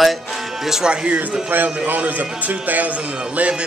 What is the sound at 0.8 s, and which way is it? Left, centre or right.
Speech, right.